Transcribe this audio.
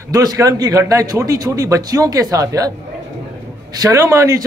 दुष्कर्म की घटनाएं छोटी छोटी बच्चियों के साथ, यार शर्म आनी चाहिए।